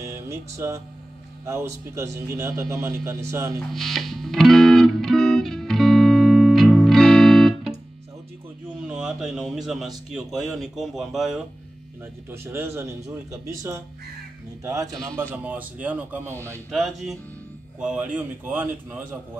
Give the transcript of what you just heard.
Mixer au spika zingine, hata kama ni kanisani. Sauti iko juu mno, hata inaumiza masikio. Kwa hiyo ni kombo ambayo inajitosheleza, ni nzuri kabisa. Nitaacha namba za mawasiliano kama unahitaji. Kwa walio mikoani tunaweza kuwa.